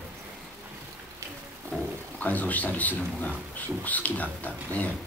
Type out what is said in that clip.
こう改造したりするのがすごく好きだったので。